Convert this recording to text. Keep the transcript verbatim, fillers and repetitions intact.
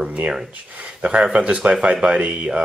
Marriage. The Hierophant is clarified by the uh,